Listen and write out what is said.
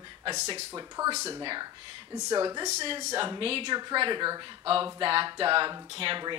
a 6-foot person there. And so this is a major predator of that Cambrian.